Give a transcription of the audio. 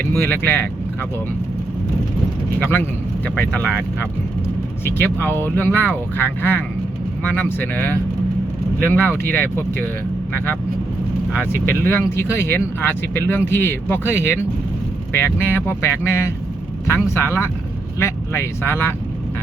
เป็นมื้อแรก ๆ ครับผม ที่กำลังจะไปตลาดครับ สิเก็บเอาเรื่องเล่าข้างทางมานำเสนอ เรื่องเล่าที่ได้พบเจอนะครับ อาจสิเป็นเรื่องที่เคยเห็น อาจสิเป็นเรื่องที่บ่เคยเห็น แปลกแน่บ่แปลกแน่ ทั้งสาระและไร้สาระ